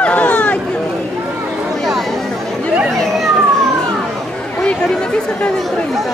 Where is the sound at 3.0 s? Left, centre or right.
Centre.